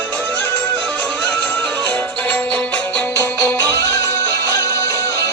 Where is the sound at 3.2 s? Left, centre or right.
Left.